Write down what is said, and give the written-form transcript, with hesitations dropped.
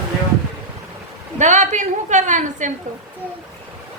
દવા પીને શું કરવાનું છે એમ કહું.